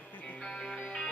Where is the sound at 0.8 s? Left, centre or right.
Left.